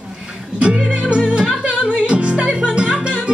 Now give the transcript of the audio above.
Были мы атомы, стали фанатами.